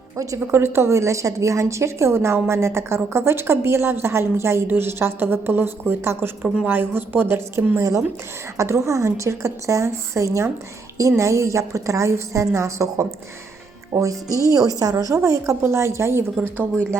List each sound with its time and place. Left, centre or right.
0.3 s a woman's voice: right